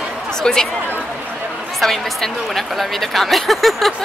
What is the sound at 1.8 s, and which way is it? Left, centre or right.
A woman's voice, centre.